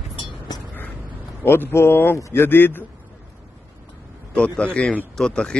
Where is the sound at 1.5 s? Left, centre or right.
Left.